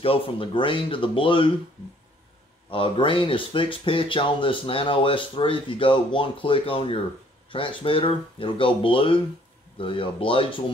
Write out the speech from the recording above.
Go from the green to the blue. Green is fixed pitch on this Nano S3. If you go one click on your transmitter, it'll go blue. The blades will